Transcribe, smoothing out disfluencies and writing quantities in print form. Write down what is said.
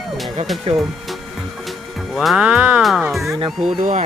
ไหนครับท่านผู้ชม ว้าว มีน้ำพุด้วย